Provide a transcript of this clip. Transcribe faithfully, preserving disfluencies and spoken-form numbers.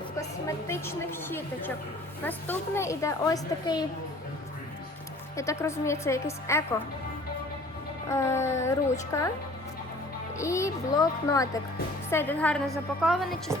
Косметичних щіточок. Наступний іде ось такий, я так розумію, це якийсь еко е, ручка і блокнотик. Все йде гарно запаковане, чисте.